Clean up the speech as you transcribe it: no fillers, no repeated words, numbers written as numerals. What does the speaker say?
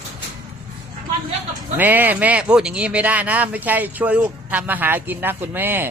มันเยอะกับ แม่แม่พูดอย่างนี้ไม่ได้นะ ไม่ใช่ช่วยลูกทำมาหากินนะคุณแม่